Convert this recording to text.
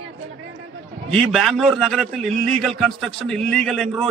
ഈ ബാംഗ്ലൂർ നഗരത്തിൽ illegal construction, illegal.